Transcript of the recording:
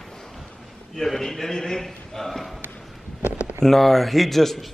You haven't eaten anything? Nah, he just.